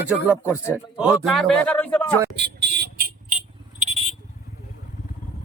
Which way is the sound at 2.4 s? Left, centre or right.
Right.